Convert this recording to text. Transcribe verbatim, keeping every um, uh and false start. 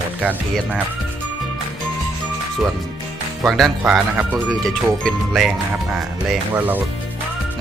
หมดการ test นะครับ ส่วนฝั่งด้านขวานะครับ ก็คือจะโชว์เป็นแรงนะครับอ่าแรงว่าเรา